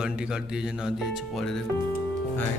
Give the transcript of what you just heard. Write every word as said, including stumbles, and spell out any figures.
Warranty card দিয়েছে না দিয়েছে পরে দেখুন। হ্যাঁ।